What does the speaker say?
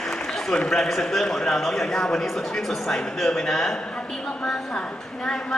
ส่วนแบรนด์พรีเซนเตอร์ของเราน้องยาย่าวันนี้สดชื่นสดใสเหมือนเดิมเลยนะ Happy มาก ๆ ค่ะ ง่ายม